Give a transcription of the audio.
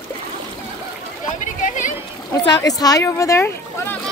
You want me to get him? What's up? It's high over there?